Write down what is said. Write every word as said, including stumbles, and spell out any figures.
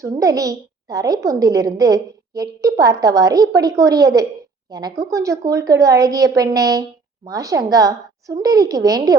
சுண்டலி தரை பொந்திலிருந்து எட்டி பார்த்தவாறு இப்படி கூறியது. எனக்கும் கொஞ்சம் கூழ்கெடு அழகிய பெண்ணே. மாஷங்கா சுண்டலிக்கு வேண்டிய.